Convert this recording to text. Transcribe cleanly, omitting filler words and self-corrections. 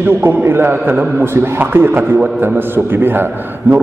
إلى تلمس الحقيقة والتمسك بها.